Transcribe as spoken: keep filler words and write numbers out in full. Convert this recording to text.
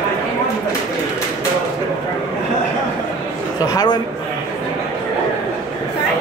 So how do I...